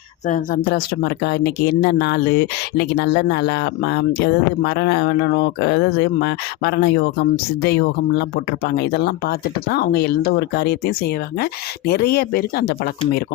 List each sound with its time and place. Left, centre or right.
0.3 s speech: left